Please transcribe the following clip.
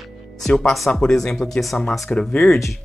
Se eu passar, por exemplo, aqui essa máscara verde,